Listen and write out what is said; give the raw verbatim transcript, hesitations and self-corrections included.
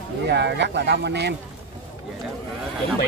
Thì rất là đông anh em. Chuẩn bị.